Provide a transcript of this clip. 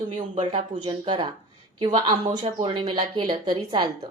तुम्ही उंबरठा पूजन करा किंवा अमावस्या पौर्णिमेला केलं तरी चालतं.